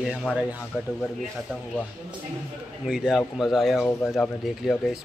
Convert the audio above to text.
ये हमारा यहाँ का टूर भी ख़त्म हुआ। उम्मीद है आपको मज़ा आया होगा, आपने देख लिया होगा। इस।